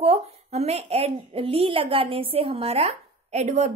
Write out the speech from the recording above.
को हमें ली लगाने से हमारा एडवर्ब।